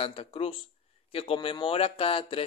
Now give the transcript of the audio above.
Santa Cruz, que conmemora cada 3